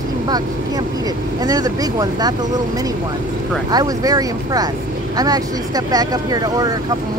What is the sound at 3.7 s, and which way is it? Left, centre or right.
Speech, centre.